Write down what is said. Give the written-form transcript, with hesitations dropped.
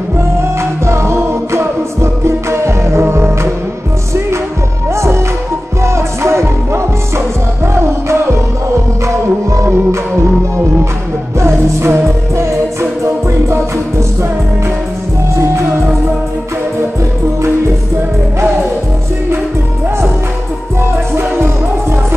The whole club was looking at her. She hit the floor. She hit the floor. Next thing you know, the shorts got low, low, low, low, low, low, low. The baggy sweatpants and the Reeboks with the straps. She turned around and gave that big booty a stretch. Hey, she hit the floor. She hit the floor. Next thing you know,